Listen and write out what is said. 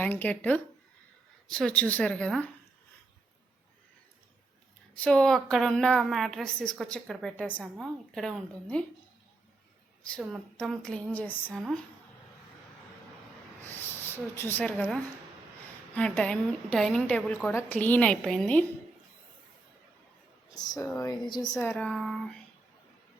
Blanket. So చూసారు కదా. So అక్కడ ఉన్న మ్యాట్రెస్ తీసుకొచ్చి ఇక్కడ పెట్టేసాము, ఇక్కడే ఉంటుంది. సో మొత్తం క్లీన్ చేస్తాను. సో చూసారు కదా, మన డైనింగ్ టేబుల్ కూడా క్లీన్ అయిపోయింది. సో ఇది చూసారా?